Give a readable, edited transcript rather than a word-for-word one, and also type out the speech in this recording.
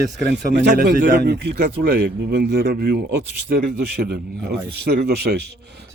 Jest skręcone, nie leży I tak będę idealnie. robił kilka tulejek, bo będę robił od 4 do 7, od 4 do 6.